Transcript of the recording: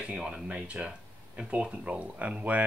Taking on a major important role, and where.